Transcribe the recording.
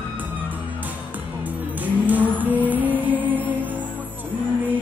ในโลกนี้ จะมี